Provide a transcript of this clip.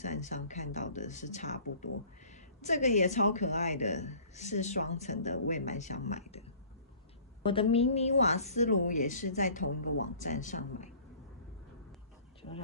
站上看到的是差不多。这个也超可爱的，是双层的，我也蛮想买的。我的迷你瓦斯炉也是在同一个网站上买。就让。